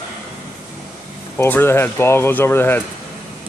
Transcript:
Over the head. Ball goes over the head.